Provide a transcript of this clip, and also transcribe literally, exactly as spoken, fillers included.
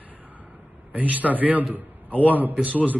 A gente está vendo pessoas do